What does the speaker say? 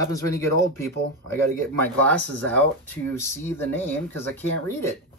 Happens when you get old, people. I got to get my glasses out to see the name because I can't read it.